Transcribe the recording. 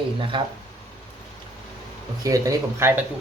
นะครับ โอเค ตอนนี้ผมคลายประจุ